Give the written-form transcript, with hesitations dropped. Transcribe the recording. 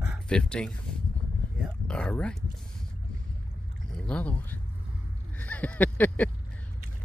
15? Yeah. All right. Another one.